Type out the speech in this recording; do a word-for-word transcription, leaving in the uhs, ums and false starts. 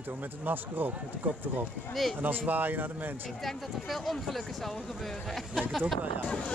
Met het masker op, met de kop erop. En dan Nee, nee. zwaaien naar de mensen. Ik denk dat er veel ongelukken zouden gebeuren. Ik denk het ook wel, ja.